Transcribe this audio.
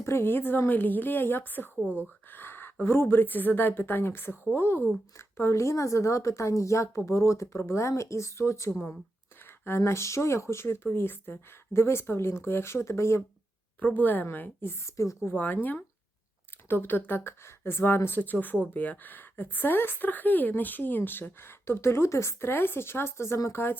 Привіт, з вами Лілія, я психолог. В рубриці «Задай питання психологу» Павліна задала питання, як побороти проблеми із соціумом. На що я хочу відповісти? Дивись, Павлінко, якщо у тебе є проблеми із спілкуванням, тобто так звана соціофобія, це страхи, не що інше. Тобто люди в стресі часто замикаються.